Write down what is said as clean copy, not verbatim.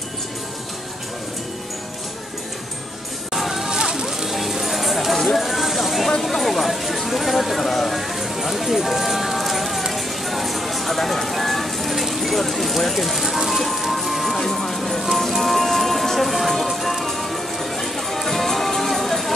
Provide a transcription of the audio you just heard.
ここから撮った方が後ろからだからある程度。あ、ダメだ。ここだと500円。